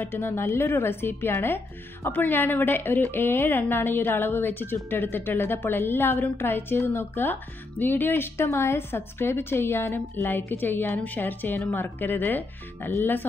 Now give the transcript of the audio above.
പറ്റുന്ന നല്ലൊരു റെസിപ്പിയാണ്. അപ്പോൾ ഞാനിവിടെ ഒരു 7 എണ്ണാണ് ഈ ഒരു അളവ് വെച്ച് ചുട്ടെടുത്തിട്ടുള്ളത്. അപ്പോൾ എല്ലാവരും ട്രൈ ചെയ്ത് നോക്കുക. വീഡിയോ ഇഷ്ടമായാൽ സബ്സ്ക്രൈബ് ചെയ്യാനും ലൈക്ക് ചെയ്യാനും ഷെയർ ചെയ്യാനും മറക്കരുത്. നല്ല